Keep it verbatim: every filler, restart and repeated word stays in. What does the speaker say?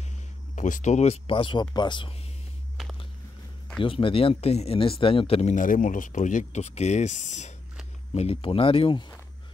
Pues todo es paso a paso. Dios mediante, en este año terminaremos los proyectos que es meliponario.